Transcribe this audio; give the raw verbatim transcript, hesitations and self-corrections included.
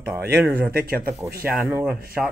Tỏ dân rồi tết cho ta cổ xa nó sao.